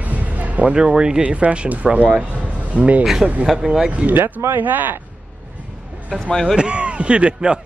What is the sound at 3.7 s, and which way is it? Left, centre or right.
Speech, centre.